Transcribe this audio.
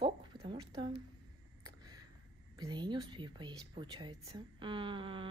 Ок, потому что, блин, я не успею поесть, получается.